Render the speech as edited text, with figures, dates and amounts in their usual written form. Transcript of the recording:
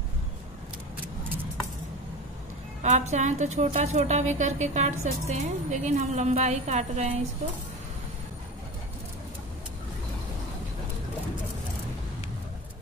आप चाहें तो छोटा छोटा भी करके काट सकते हैं, लेकिन हम लंबा ही काट रहे हैं इसको।